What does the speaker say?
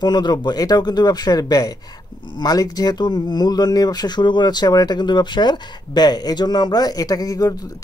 পণ্যদ্রব্য, এটাও কিন্তু ব্যবসায়ের ব্যয়। মালিক যেহেতু মূলধন নিয়ে ব্যবসা শুরু করেছে, আবার এটা কিন্তু ব্যবসায়ের ব্যয়। এই জন্য আমরা এটাকে কি